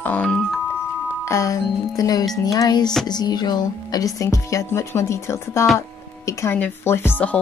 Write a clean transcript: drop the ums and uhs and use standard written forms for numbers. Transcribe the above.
On the nose and the eyes as usual. I just think if you add much more detail to that, it kind of lifts the whole